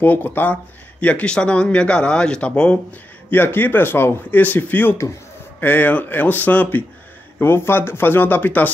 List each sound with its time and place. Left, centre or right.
0.0 s speech: left
3.3 s speech: left